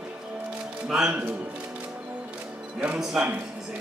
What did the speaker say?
Mein Bruder. Wir haben uns lange nicht gesehen.